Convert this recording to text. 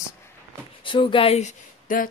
So guys, that.